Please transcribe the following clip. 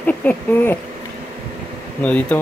Nudito.